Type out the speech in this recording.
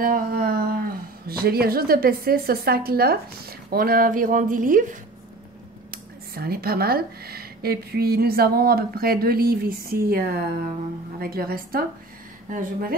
Alors, je viens juste de peser ce sac-là. On a environ 10 livres. Ça en est pas mal. Et puis, nous avons à peu près 2 livres ici avec le restant. Je me vais.